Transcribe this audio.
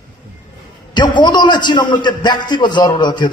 त्यो कोदोलाई चिनाउनु त्यो व्यक्तिको जरुरत थियो।